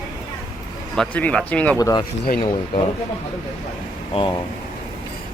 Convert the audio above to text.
맛집이 맛집인가 보다. 줄 서 있는 거 보니까. 어.